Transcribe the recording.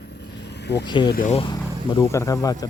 โอเค เดี๋ยวมาดูกันครับว่าจะ